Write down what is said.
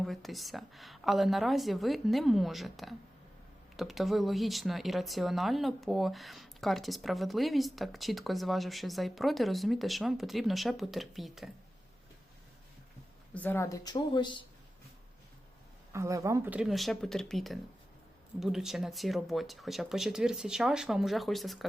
Відмовитися, але наразі ви не можете. Тобто ви логічно і раціонально по карті "Справедливість", так чітко зваживши за і проти, розумієте, що вам потрібно ще потерпіти. Заради чогось, але вам потрібно ще потерпіти, будучи на цій роботі. Хоча по четвірці чаш вам уже хочеться сказати.